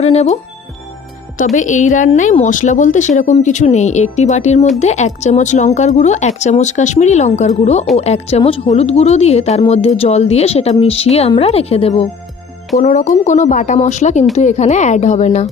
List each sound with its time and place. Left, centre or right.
0.0 s speech: left
1.5 s speech: left